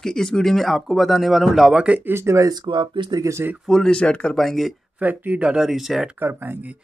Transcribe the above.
कि इस वीडियो में आपको बताने वाला हूँ लावा के इस डिवाइस को आप किस तरीके से फुल रीसेट कर पाएंगे, factory data reset कर पाएंगे।